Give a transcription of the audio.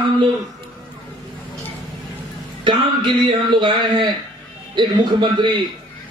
हम लोग काम के लिए हम लोग आए हैं। एक मुख्यमंत्री।